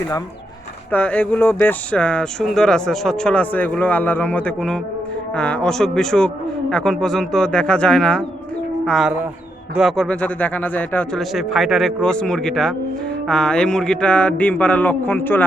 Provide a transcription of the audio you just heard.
দিলাম। তা এগুলো বেশ সুন্দর আছে, সচ্ছল আছে। এগুলো আল্লাহর রহমতে কোনো অসুখ বিসুখ এখন পর্যন্ত দেখা যায় না। আর দোয়া করবেন যাতে দেখা না যায়। এটা হচ্ছে সেই ফাইটারের ক্রস মুরগিটা। এই মুরগিটা ডিম পাড়ার লক্ষণ চলে।